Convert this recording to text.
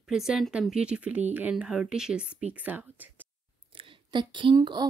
Present them beautifully and her dishes speaks out. The king of